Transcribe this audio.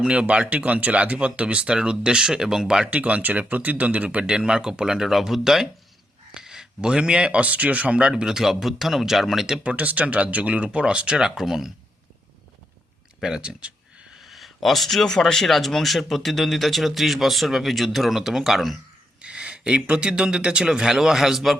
ও Baltic অঞ্চলে আধিপত্য বিস্তারের উদ্দেশ্য এবং বাল্টিক অঞ্চলে প্রতিদ্বন্দ্বী রূপে ডেনমার্ক ও পোল্যান্ডের অভ্যুদয়, বোহেমিয়ায় অস্ট্রীয় সম্রাট বিরোধী অভ্যুত্থান ও জার্মানিতে প্রোটেস্ট্যান্ট রাজ্যগুলির উপর অস্ট্রিয়ার আক্রমণ। প্যারাচেঞ্জ। অস্ট্রীয় ফরাসি রাজবংশের প্রতিদ্বন্দ্বিতা ছিল 30 বৎসরব্যাপী যুদ্ধের অন্যতম কারণ। এই প্রতিদ্বন্দ্বিতা ছিল ভ্যালোয়া হ্যাবসবার্গ।